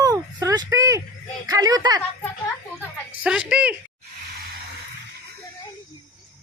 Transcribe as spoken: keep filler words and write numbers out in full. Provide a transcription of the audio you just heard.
सृष्टी, खाली उतर सृष्टी.